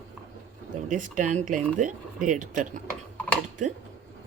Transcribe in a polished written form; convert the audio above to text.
இதை அப்படியே ஸ்டாண்ட்லேருந்து அப்படியே எடுத்துடலாம். எடுத்து.